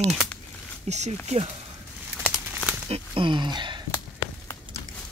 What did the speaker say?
있을게요.